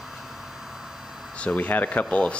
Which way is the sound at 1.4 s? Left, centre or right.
Left.